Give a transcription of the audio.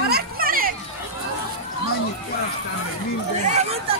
Mennyit kerestem meg minden.